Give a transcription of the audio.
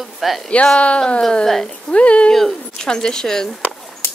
Yeah. Woo! Transition.